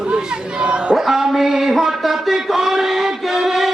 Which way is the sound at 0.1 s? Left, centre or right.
Right.